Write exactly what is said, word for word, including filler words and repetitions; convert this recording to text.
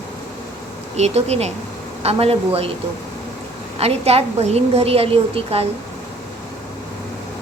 येतो की नाही? आम्हाला बुवा येतो. आणि त्यात बहीण घरी आली होती काल.